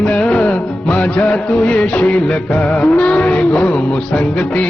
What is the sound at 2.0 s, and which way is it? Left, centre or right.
Music, left.